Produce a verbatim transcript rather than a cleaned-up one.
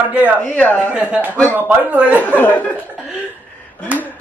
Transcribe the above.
Dia ya. Iya. Lu ngapain lu aja?